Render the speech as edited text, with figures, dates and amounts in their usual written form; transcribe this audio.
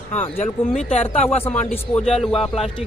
हाँ, जलकुंभी तैरता हुआ सामान, डिस्पोजल हुआ, प्लास्टिक।